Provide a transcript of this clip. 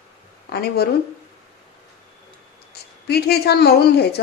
आणि वरून पीठ हे छान मळून घ्यायचं.